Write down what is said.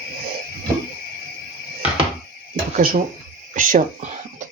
І покажу, що.